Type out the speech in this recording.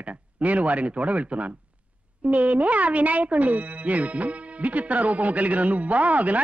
నేను వారిని చూడ వెళ్తున్నాను. నేనే ఆ వినాయకుణ్ణి. ఏమిటి విచిత్ర రూపము కలిగిన నువ్వా?